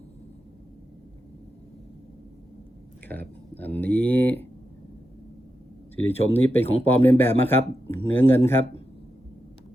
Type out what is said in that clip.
ครับ อันนี้ ที่ได้ชมนี้เป็นของปลอมเลียนแบบมาครับ เนื้อเงินครับ